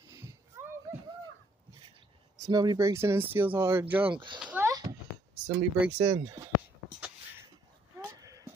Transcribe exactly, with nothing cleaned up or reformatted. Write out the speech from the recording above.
So nobody breaks in and steals all our junk. What? Somebody breaks in.